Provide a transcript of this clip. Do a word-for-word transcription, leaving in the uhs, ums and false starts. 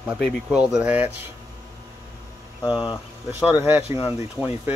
My baby quail that hatched. Uh, they started hatching on the twenty-fifth.